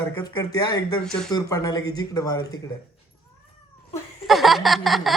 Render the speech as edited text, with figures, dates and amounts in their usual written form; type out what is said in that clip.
हरकत करते हा, एकदम चतुरपणाला की जिकडं मारेल तिकडं.